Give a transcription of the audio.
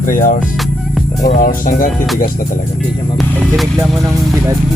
3 hours, 4 hours hanggang titigas na talaga. Hindi siya Pag binigla mo ng bilad,